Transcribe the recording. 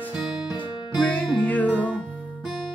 Bring you.